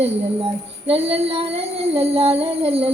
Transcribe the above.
ലല്ലല്ലാ ലല്ലല്ലാ ലല്ലല്ലാ.